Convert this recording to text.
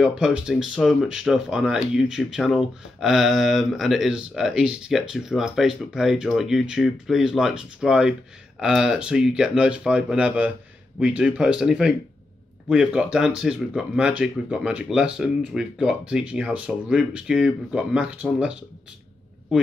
We are posting so much stuff on our YouTube channel, and it is easy to get to through our Facebook page or YouTube. Please like, subscribe, so you get notified whenever we do post anything. We have got dances, we've got magic, we've got magic lessons, we've got teaching you how to solve a Rubik's Cube, we've got Makaton lessons. We